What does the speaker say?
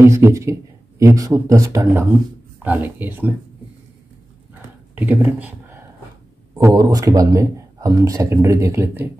इस गेज के 110 टर्न हम डालेंगे इसमें, ठीक है फ्रेंड्स। और उसके बाद में हम सेकेंडरी देख लेते हैं।